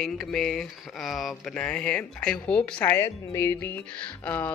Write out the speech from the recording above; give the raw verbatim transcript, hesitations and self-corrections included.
Pink में आ, बनाए हैं। I hope शायद मेरी आ,